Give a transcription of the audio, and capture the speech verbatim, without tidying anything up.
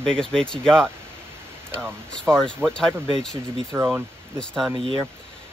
Biggest baits you got. Um, as far as what type of bait should you be throwing this time of year,